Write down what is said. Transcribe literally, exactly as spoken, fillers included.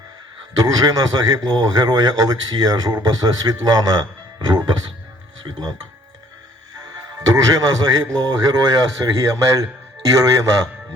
Дружина загиблого героя Олексія Журбаса Світлана Журбас. Світланка. Дружина загиблого героя Сергія Мель Ірина.